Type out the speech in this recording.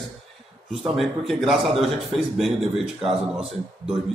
Justamente porque, graças a Deus, a gente fez bem o dever de casa nosso em